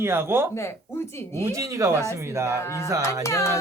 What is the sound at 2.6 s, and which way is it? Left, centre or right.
Speech, left.